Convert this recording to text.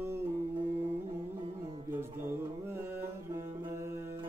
Gözdağı verme.